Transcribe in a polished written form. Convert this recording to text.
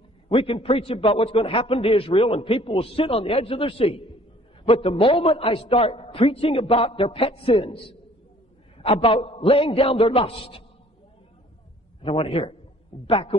We can preach about what's going to happen to Israel, and people will sit on the edge of their seat. But the moment I start preaching about their pet sins, about laying down their lust, I don't want to hear it. Back